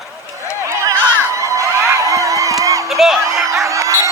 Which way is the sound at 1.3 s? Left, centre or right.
Right.